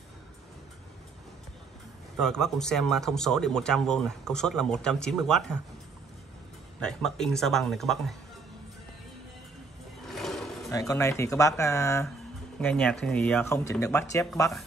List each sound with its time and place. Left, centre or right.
2.1 s speech: centre
6.8 s speech: centre
10.0 s a sound: centre
10.7 s speech: centre